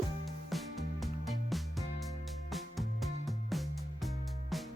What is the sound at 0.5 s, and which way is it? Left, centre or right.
Music, centre.